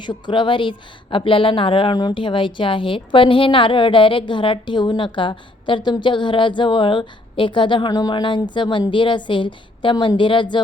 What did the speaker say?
शुक्रवारीच आपल्याला नारळ आणून ठेवायचे आहेत. पण हे नारळ डायरेक्ट घरात ठेवू नका, तर तुमच्या घराजवळ एखादं हनुमानांचं मंदिर असेल त्या मंदिरात.